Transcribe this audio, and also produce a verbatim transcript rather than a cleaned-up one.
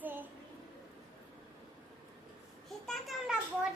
সেটা তোমরা।